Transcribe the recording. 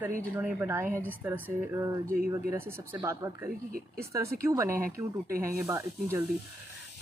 करी जिन्होंने बनाए हैं, जिस तरह से जेई वगैरह से सबसे बात करी कि इस तरह से क्यों बने हैं, क्यों टूटे हैं ये इतनी जल्दी।